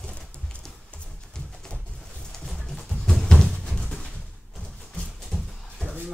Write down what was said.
Skal vi.